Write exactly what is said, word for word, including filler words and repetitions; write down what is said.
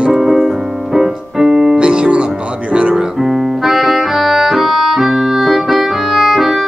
Makes you wanna bob your head around.